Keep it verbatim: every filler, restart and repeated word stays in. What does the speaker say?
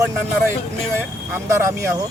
आणणारा एकमेव आमदार आम्ही आहोत.